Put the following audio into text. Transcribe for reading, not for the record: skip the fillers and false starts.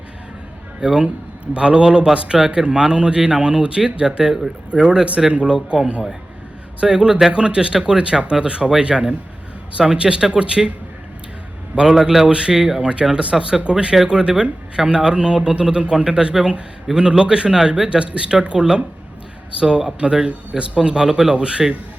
এবং ভালো ভালো বাস ট্রাকের মান অনুযায়ী নামানো উচিত, যাতে রোড অ্যাক্সিডেন্টগুলো কম হয়। সো এগুলো দেখানোর চেষ্টা করেছি, আপনারা তো সবাই জানেন। সো আমি চেষ্টা করছি, ভালো লাগলে অবশ্যই আমার চ্যানেলটা সাবস্ক্রাইব করবেন, শেয়ার করে দেবেন। সামনে আরও নতুন নতুন কন্টেন্ট আসবে এবং বিভিন্ন লোকেশনে আসবে। জাস্ট স্টার্ট করলাম। সো আপনাদের রেসপন্স ভালো পেলে অবশ্যই।